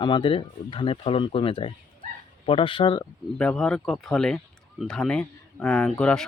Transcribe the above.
আমাদের ধানের ফলন কমে যায়। পটাশ সার ব্যবহার ফলে ধানে গোড়া।